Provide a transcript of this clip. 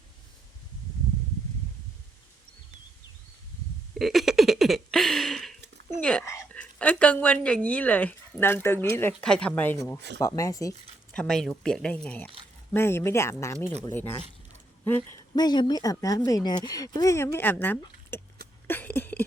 เนี่ยกลางวันอย่างนี้เลยนอนตรงนี้เลย ใครทำอะไรหนู บอกแม่สิทำไมหนูเปียกได้ไงอ่ะ แม่ยังไม่ได้อาบน้ำให้หนูเลยนะ ฮะแม่ยังไม่อาบน้ำเลยนะแม่ยังไม่อาบน้ำ